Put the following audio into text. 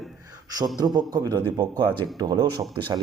শত্রুপক্ষ, বিরোধী পক্ষ আজ একটু হলেও শক্তিশালী।